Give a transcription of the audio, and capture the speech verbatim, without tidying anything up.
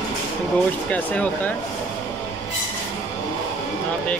गोश्त कैसे होता है, आप देख।